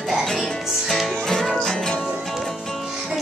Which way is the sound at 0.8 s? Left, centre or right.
Centre.